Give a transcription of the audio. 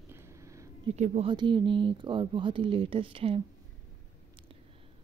जो कि बहुत ही यूनिक और बहुत ही लेटेस्ट हैं।